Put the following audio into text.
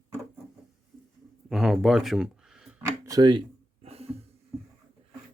Ага, бачимо. Цей.